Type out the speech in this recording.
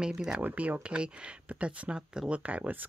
Maybe that would be okay, but that's not the look I was